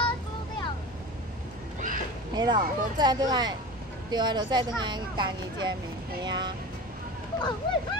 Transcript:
嘿咯，就载转来，对啊，就载转来嘉义遮的，嘿啊。